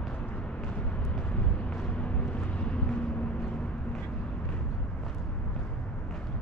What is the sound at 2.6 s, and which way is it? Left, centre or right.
Vehicle, left.